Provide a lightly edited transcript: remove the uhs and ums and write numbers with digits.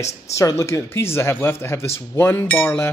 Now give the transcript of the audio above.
I started looking at the pieces I have left. I have this one bar left.